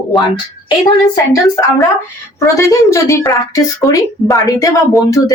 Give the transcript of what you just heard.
want. এই ধরনের sentence আমরা প্রতিদিন যদি প্র্যাকটিস করি বাড়িতে বা বন্ধুদের।